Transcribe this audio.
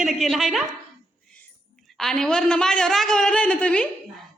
केलं आहे ना? आणि वरनं माझ्यावर रागवलं नाही ना तुम्ही?